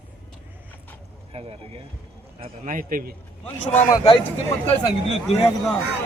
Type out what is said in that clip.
हजार घ्या आता नाही ते बी. मनशू मामा, गायची किंमत काय सांगितली होती तुम्ही?